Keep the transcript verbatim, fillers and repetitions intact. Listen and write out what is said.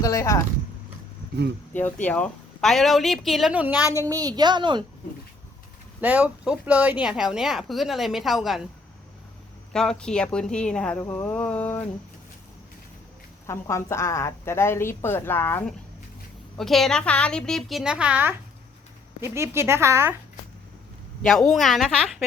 กันเลยค่ะ เดี๋ยวเดี๋ยวไปเร็วรีบกินแล้วหนุนงานยังมีอีกเยอะหนุน เร็วทุบเลยเนี่ย แถวเนี้ย พื้นอะไรไม่เท่ากัน ก็เคลียร์พื้นที่นะคะทุกคนทำความสะอาดจะได้รีบเปิดร้าน โอเคนะคะ รีบๆกินนะคะ รีบๆกินนะคะ อย่าอู้งานนะคะ